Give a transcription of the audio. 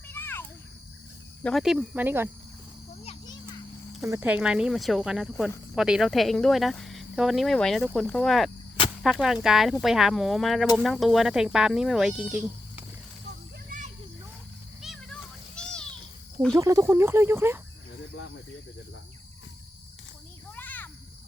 เดี๋ยวค่อยทิ่มมานี่ก่อน ผมอยากที่มา มันมาแทงลายนี้มาโชว์กันนะทุกคนปกติเราแทงเองด้วยนะแต่วันนี้ไม่ไหวนะทุกคนเพราะว่าพักร่างกายแล้วเพิ่งไปหาหมอมาระบมทั้งตัวนะแทงปาล์มนี่ไม่ไหวจริง ผมที่ได้ถึงดูนี่มาดูนี่ ๆโหยกแล้วทุกคนยกแล้วยกแล้ว เดี๋ยวเรียบล่างไม่เพี้ยเดี๋ยวเจ็บหลัง ผมมีเขาล่าม